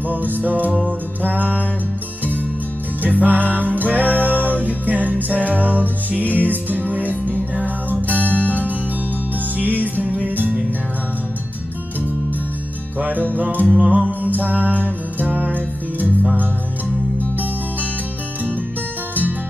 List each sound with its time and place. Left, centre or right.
0.1 s music: right
3.0 s music: right
8.1 s music: left
8.4 s music: right
10.0 s music: right
13.0 s music: right